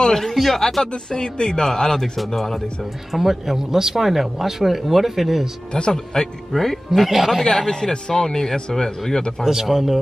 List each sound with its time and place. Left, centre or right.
0.0 s speech: centre
0.9 s speech: left; by 2.6 s centre
3.1 s speech: centre
5.7 s speech: left
6.5 s speech: centre
6.9 s speech: centre
7.5 s speech: centre
7.9 s speech: left
9.4 s speech: centre